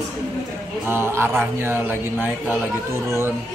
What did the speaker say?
Arahnya lagi naik, lagi turun.